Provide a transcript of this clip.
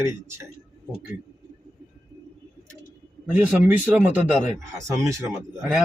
इच्छा आहे. ओके, म्हणजे संमिश्र मतदार आहेत. हा, संमिश्र मतदार. आणि.